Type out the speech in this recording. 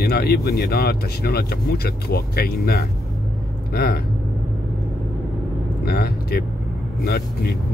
Nó even nó ta chỉ nó là chọc mũi chuột thuộc cái nè nè nè thì nó.